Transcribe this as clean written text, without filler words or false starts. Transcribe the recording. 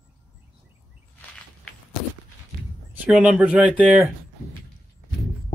Serial numbers right there.